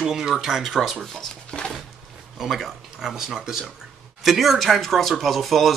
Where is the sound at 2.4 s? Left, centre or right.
Centre.